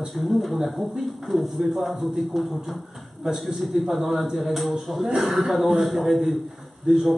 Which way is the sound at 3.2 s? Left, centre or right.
Centre.